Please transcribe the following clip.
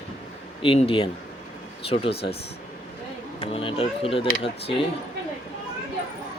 Indian ছোট size. মানে এটা খুলে দেখাচ্ছি।